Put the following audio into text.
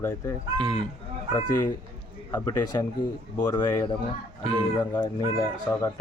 అయితే ప్రతి హబిటేషన్కి బోర్ వేయడము, అదేవిధంగా నీళ్ళ సౌకర్యం.